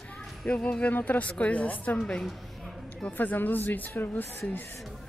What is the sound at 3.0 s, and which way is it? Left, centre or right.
Speech, left.